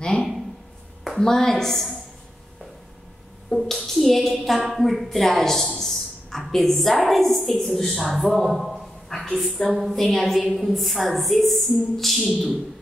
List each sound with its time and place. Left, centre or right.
0.0 s a sound: centre
1.2 s a woman's voice: centre
3.4 s a woman's voice: centre